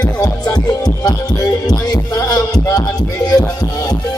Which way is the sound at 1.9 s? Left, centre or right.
Left.